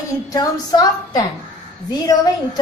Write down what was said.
In terms of tan. ஜீரோவை in.